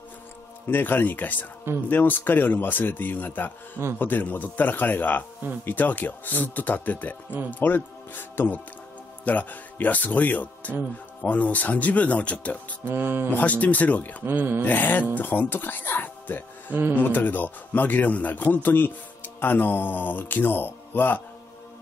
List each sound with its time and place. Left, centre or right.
0.7 s a man's voice: left
12.8 s speech: right
13.3 s speech: left
14.2 s speech: right
14.6 s a man's voice: left